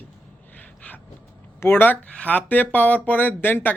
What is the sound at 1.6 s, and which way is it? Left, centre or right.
Speech, left.